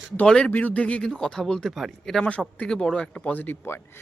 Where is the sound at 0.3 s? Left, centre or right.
Centre.